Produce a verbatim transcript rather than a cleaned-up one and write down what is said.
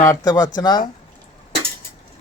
নাড়তে পারছে না।